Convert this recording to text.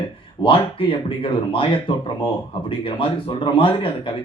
வாழ்க்கை அப்படிங்கிற ஒரு மாயத்தோற்றமோ அப்படிங்கிற மாதிரி சொல்ற மாதிரி அந்த கவிதை.